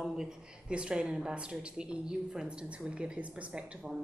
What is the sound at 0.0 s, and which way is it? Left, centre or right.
A woman's voice, centre.